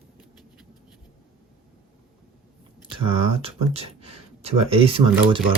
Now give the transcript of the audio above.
자, 첫 번째. 제발 에이스만 나오지 마라.